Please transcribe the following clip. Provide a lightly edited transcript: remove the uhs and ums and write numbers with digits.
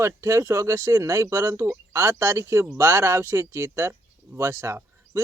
28 ઓગસ્ટે નહીં, પરંતુ આ તારીખે બહાર આવશે ચૈતર વસાવા.